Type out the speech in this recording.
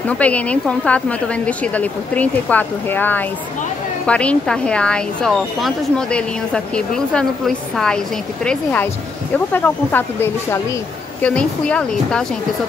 Não peguei nem contato, mas tô vendo vestido ali por R$ 34, R$ 40, ó. Quantos modelinhos aqui. Blusa no plus size, gente, R$ 13. Eu vou pegar o contato deles ali, que eu nem fui ali, tá, gente? Eu só